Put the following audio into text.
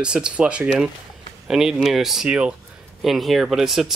It sits flush again. I need a new seal in here, but it sits